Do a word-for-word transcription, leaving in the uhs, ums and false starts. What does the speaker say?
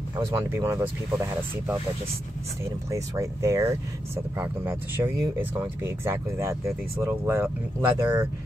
I always wanted to be one of those people that had a seatbelt that just stayed in place right there. So the product I'm about to show you is going to be exactly that. They're these little le leather